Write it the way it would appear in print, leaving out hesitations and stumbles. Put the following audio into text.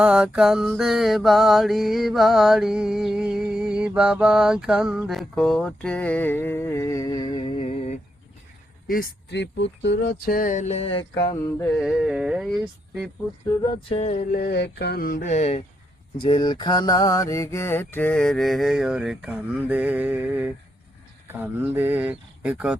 কান্দে বাড়ি বাড়ি, বাবা কান্দে কোটে, স্ত্রী পুত্র ছেলে কান্দে, স্ত্রী পুত্র ছেলে কান্দে জেলখানার গেটে রে, ওরে কান্দে কান্দে।